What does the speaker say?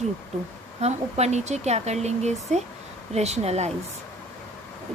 √2। हम ऊपर नीचे क्या कर लेंगे इससे, रेशनलाइज।